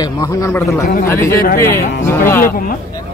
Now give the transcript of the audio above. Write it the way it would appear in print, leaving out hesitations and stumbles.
మొహం కనబడుతున్నా అని చెప్పి.